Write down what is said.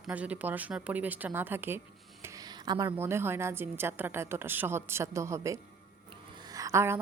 আপনার যদি পড়াশোনার পরিবেশটা না থাকে, আমার মনে হয় না যে যাত্রাটা এতটা সহজসাধ্য হবে। আর।